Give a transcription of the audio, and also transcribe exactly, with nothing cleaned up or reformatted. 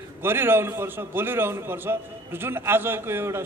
गरिरहनुपर्छ, बोलिरहनुपर्छ। र जुन आजको एउटा।